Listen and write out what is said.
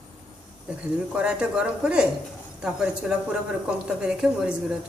দেখেন আমি কড়াইটা গরম করে তারপরে চুলা পুরোপুরি কম তাপে রেখে মরিচ গুঁড়োটা।